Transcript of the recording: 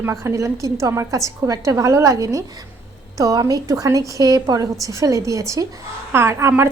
মাখা নিলাম, কিন্তু আমার কাছে খুব একটা ভালো লাগেনি। তো আমি একটুখানি খেয়ে পরে হচ্ছে ফেলে দিয়েছি। আর আমার